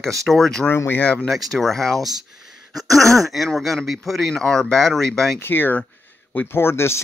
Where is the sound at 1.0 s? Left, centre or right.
Left.